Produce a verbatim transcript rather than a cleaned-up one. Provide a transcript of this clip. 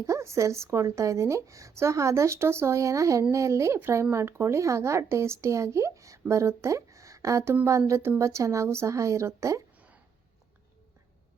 ಈಗ ಸೇರಿಸ್ಕೊಳ್ತಾ ಇದ್ದೀನಿ. ಸೊ ಆದಷ್ಟು ಸೋಯಾನ ಎಣ್ಣೆಯಲ್ಲಿ ಫ್ರೈ ಮಾಡ್ಕೊಳ್ಳಿ, ಆಗ ಟೇಸ್ಟಿಯಾಗಿ ಬರುತ್ತೆ. ತುಂಬ ಅಂದರೆ ತುಂಬ ಚೆನ್ನಾಗೂ ಸಹ ಇರುತ್ತೆ.